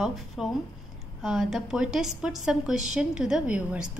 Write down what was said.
From the poetess put some question to the viewers.